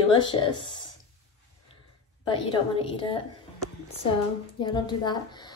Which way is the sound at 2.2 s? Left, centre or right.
Centre.